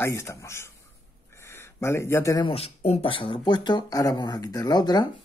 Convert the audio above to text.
Ahí estamos. ¿Vale? Ya tenemos un pasador puesto, ahora vamos a quitar la otra.